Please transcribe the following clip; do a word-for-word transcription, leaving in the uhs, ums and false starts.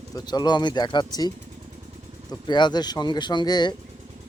তো চলো আমি দেখাচ্ছি। তো পেঁয়াজের সঙ্গে সঙ্গে।